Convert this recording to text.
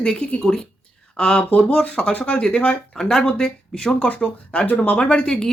দেখি কি করি। ভোর ভোর সকাল সকাল যেতে হয়, ঠান্ডার মধ্যে ভীষণ কষ্ট। তার জন্য মামার বাড়িতে গিয়ে।